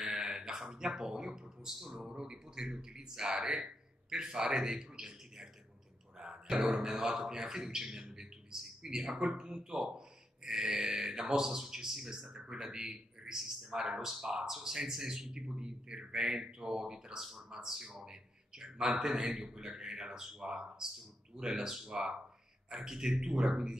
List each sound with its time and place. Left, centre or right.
0.0 s a sound: centre
1.7 s speech: centre
13.4 s speech: centre